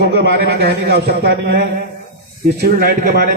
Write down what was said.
के बारे में कहने की आवश्यकता नहीं है, स्ट्रीट लाइट के बारे।